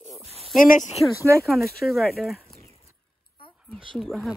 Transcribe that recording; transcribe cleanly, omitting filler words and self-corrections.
Me and Mason killed a snake on this tree right there. Oh shoot, I have.